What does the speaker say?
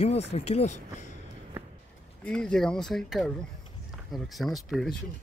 Tranquilos. Y llegamos en carro a lo que se llama Spiritual.